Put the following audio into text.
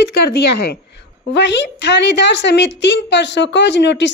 कर दिया है। वहीं थानेदार समेत 3 पर show cause notice.